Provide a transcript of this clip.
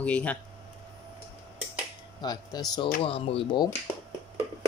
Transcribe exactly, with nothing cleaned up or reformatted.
Ghi ha. Rồi tới số mười bốn.